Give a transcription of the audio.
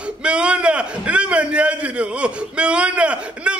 Mehu na na m'ani agye ne ho. Mehu na na.